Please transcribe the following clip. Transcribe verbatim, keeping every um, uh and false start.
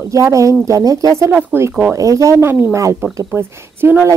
Ya ven, Janet ya se lo adjudicó, ella en animal, porque pues si uno le